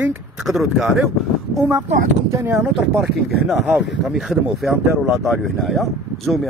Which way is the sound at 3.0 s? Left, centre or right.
Centre.